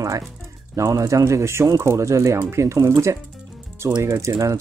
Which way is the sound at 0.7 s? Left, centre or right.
Right.